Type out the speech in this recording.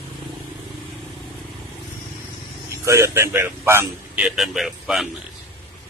Iko ya tempel ban, ya tempel ban.